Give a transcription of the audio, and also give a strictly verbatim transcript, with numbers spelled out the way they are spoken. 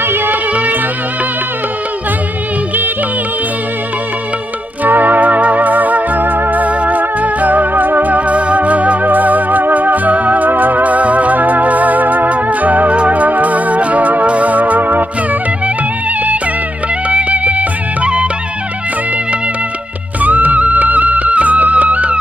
അരുളം വൻഗിരിയിൽ.